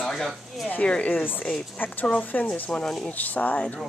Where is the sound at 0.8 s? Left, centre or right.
Left.